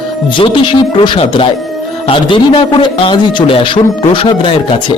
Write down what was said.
জ্যোতিষী প্রসাদ রায়। আর দেরি না করে আজই চলে আসুন প্রসাদ রায়ের কাছে।